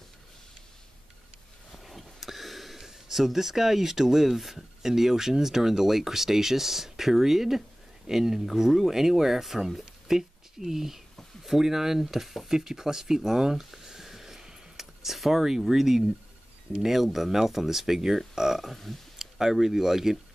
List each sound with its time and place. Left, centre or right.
1.9 s a sound: centre
4.8 s speech: centre
13.3 s a sound: centre
16.8 s speech: centre
18.7 s speech: centre
19.1 s speech: centre